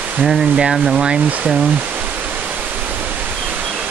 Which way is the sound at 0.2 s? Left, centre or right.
Centre.